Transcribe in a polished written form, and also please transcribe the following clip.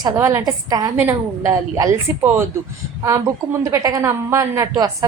చదవాలంటే స్టామినా ఉండాలి, అలసిపోవద్దు. బుక్ ముందు పెట్టగానే అమ్మ అన్నట్టు అస్సలు.